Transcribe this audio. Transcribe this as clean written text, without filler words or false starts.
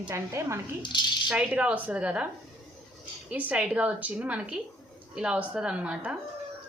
ఏంటంటే మనకి స్ట్రైట్గా వస్తుంది కదా, ఈ స్ట్రైట్గా వచ్చింది మనకి ఇలా వస్తుంది అనమాట.